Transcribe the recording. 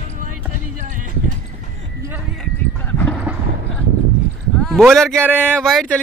Bowler कह रहे हैं वाइट चली।